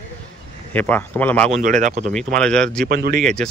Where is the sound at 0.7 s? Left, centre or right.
Centre.